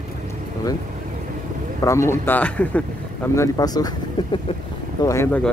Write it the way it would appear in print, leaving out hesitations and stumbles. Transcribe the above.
Tá vendo? Pra montar. A menina ali passou correndo agora.